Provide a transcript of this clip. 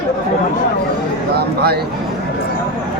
দাম ভাই।